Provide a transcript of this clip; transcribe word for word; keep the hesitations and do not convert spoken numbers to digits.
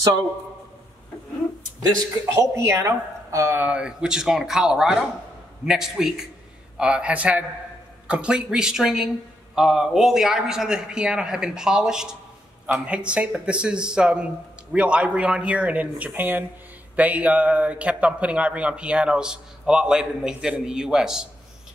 So this whole piano, uh, which is going to Colorado next week, uh, has had complete restringing. Uh, all the ivories on the piano have been polished. Um, I hate to say it, but this is um, real ivory on here, and in Japan, they uh, kept on putting ivory on pianos a lot later than they did in the U S.